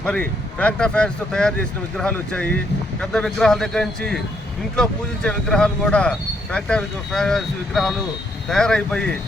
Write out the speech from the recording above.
మరి fact of ప్యారిస్తో తయారు చేసిన విగ్రహాలు వచ్చాయి. పెద్ద విగ్రహాల దగ్గర నుంచి ఇంట్లో పూజించే విగ్రహాలు కూడా ఫ్యాక్ట్ ఆఫ్ ప్యారిస్ విగ్రహాలు తయారైపోయి.